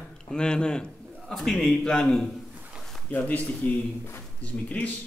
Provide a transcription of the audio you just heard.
Ναι. Αυτή είναι η πλάνη, η αντίστοιχη της μικρής.